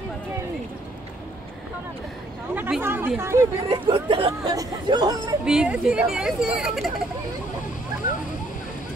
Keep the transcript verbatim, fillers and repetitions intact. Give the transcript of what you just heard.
Big deal. Big deal.